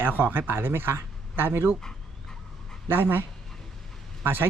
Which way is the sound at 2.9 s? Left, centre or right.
Right.